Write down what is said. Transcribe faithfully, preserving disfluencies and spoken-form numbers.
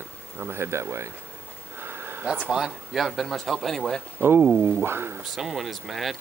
I'm gonna head that way. That's fine. You haven't been much help anyway. Oh. Ooh, someone is mad.